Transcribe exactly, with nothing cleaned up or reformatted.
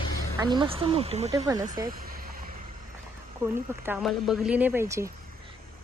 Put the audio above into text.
आणि मस्त मोठे मोठे फणस आहेत. कोणी फक्त आम्हाला बघली नाही पाहिजे.